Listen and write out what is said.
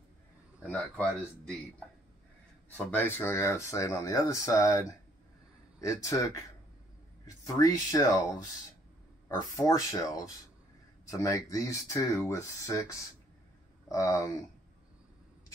and not quite as deep. So basically, I was saying on the other side, it took 3 shelves or 4 shelves to make these two with 6